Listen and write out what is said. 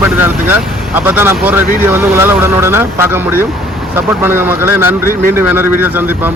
Button அழுத்துங்க. அப்போ தான் நான் போடுற வீடியோ வந்து உங்களால் உடனுடனே பார்க்க முடியும். சப்போர்ட் பண்ணுங்கள் மக்களே. நன்றி. மீண்டும் இன்னொரு வீடியோ சந்திப்போம்.